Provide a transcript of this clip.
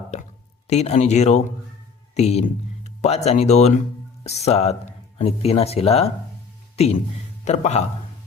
3 आणि 0 3, 5 आणि 2 7 आणि 3 असेला 3. तर पहा.